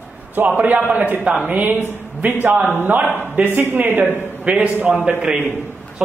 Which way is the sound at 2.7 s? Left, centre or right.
Right.